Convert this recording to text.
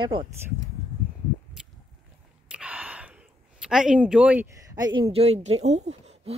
Carrots. I enjoy drink. Oh,